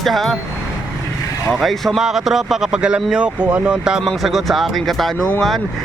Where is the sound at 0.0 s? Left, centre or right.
Centre.